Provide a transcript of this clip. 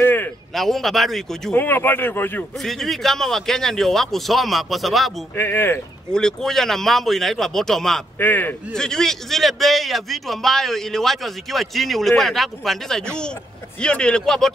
Na unga bado iko juu. Unga bado iko juu. Sijui kama Wakenya ndio wakusoma kwa sababu ulikuja na mambo inaitwa bottom up. Sijui zile bei ya vitu ambayo iliwachwa zikiwa chini ulikuwa unataka kupandisha juu. Hiyo ndio ilikuwa bottom.